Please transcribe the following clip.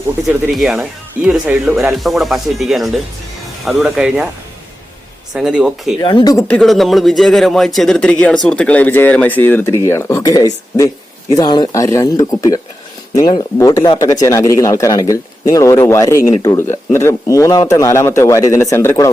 ഒട്ടിച്ചെടുത്തിരിക്കുകയാണ്. ഈ ഒരു സൈഡിൽ ഒരല്പം കൂടെ പശ ഒറ്റിക്കാനുണ്ട്. അതുകൂടെ കഴിഞ്ഞാൽ സംഗതി ഓക്കെ. രണ്ട് കുപ്പികളും നമ്മൾ വിജയകരമായി ചെയ്തെടുത്തിരിക്കുകയാണ് സുഹൃത്തുക്കളെ, വിജയകരമായി ചെയ്തെടുത്തിരിക്കുകയാണ്. ഓക്കെ ഗൈസ്, ഇതാണ് ആ രണ്ട് കുപ്പികൾ. നിങ്ങൾ ബോട്ടിൽ ആർട്ടൊക്കെ ചെയ്യാൻ ആഗ്രഹിക്കുന്ന ആൾക്കാരാണെങ്കിൽ നിങ്ങൾ ഓരോ വര ഇങ്ങനെ ഇട്ട് കൊടുക്കുക. എന്നിട്ട് മൂന്നാമത്തെ നാലാമത്തെ വര ഇതിന്റെ സെന്ററിൽ കൂടെ.